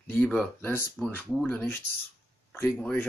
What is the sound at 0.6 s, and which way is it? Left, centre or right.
Speech, left.